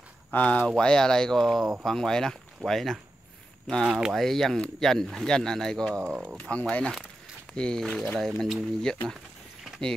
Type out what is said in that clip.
ไหวอะไรก็ฟังไว้นะ ไหวนะ ไหวยันอะไรก็ฟังไว้นะ ที่อะไรมันมีเยอะนะ นี่